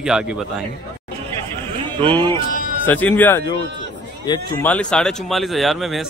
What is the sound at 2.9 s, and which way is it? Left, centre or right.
Speech, centre.